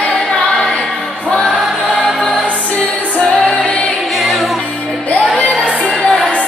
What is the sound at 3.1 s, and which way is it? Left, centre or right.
Music, left.